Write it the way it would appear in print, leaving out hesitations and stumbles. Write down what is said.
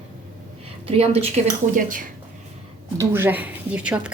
Трояндочки виходять дуже, дівчатка.